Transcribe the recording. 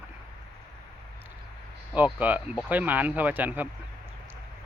ออกก็บ่ค่อยหมานครับอาจารย์ครับ